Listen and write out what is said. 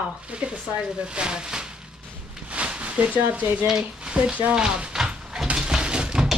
Look at the size of this guy. Good job, JJ. Good job.